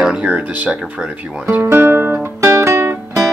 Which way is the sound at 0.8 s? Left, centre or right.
Centre.